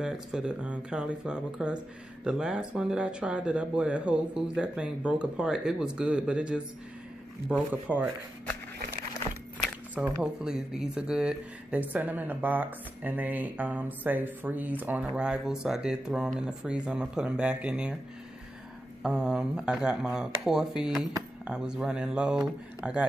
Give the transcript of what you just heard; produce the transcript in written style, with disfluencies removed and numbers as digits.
For the cauliflower crust. The last one that I tried that I bought at Whole Foods, that thing broke apart. It was good, but it just broke apart. So hopefully these are good. They sent them in a box and they say freeze on arrival. So I did throw them in the freezer. I'm gonna put them back in there. I got my coffee. I was running low. I got